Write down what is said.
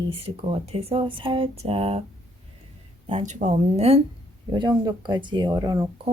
있을 것 같아서 살짝 난초가 없는 요 정도까지 열어놓고.